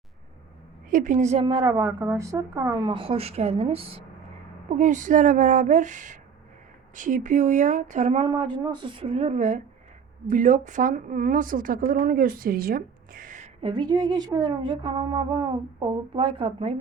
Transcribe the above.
Hepinize merhaba arkadaşlar, kanalıma hoş geldiniz. Bugün sizlerle beraber GPU'ya termal macun nasıl sürülür ve blok fan nasıl takılır onu göstereceğim. Videoya geçmeden önce kanalıma abone olup like atmayı,